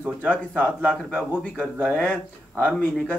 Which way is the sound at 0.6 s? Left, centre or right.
Centre.